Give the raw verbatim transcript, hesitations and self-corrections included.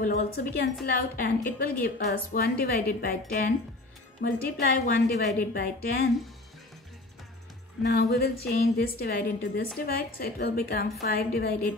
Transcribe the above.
Will also be cancelled out and it will give us one divided by ten. Multiply one divided by ten. Now we will change this divide into this divide, so it will become five divided